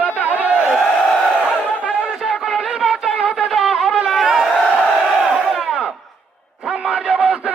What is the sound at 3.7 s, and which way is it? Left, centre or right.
Wind instrument, centre.